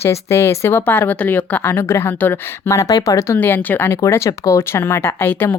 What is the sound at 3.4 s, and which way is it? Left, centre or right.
A woman's voice, left.